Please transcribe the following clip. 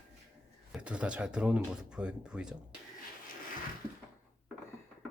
둘 다 잘 들어오는 모습 보이죠?